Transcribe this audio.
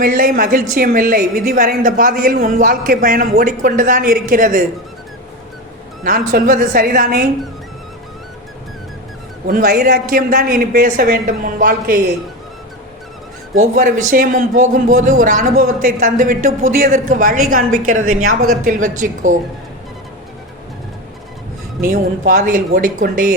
இல்லை, மகிழ்ச்சியும் இல்லை. விதி வரைந்த பாதையில் உன் வாழ்க்கை பயணம் ஓடிக்கொண்டுதான் இருக்கிறது. நான் சொல்வது சரிதானே? உன் வைராக்கியம்தான் இனி பேச வேண்டும் உன் வாழ்க்கையை. ஒவ்வொரு விஷயமும் போகும்போது ஒரு அனுபவத்தை தந்துவிட்டு புதியதற்கு வழி காண்பிக்கிறது. ஞாபகத்தில் வச்சுக்கோ. நீ உன் பாதையில் ஓடிக்கொண்டே.